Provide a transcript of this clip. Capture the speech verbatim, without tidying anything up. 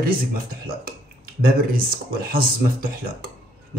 الرزق مفتوح لك، باب الرزق والحظ مفتوح لك.